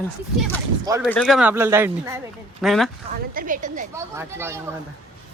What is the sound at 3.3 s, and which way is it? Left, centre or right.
Speech, right.